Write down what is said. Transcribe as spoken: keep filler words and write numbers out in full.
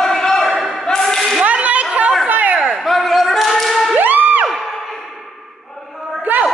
Run like hellfire! Mommy over! Woo! Go!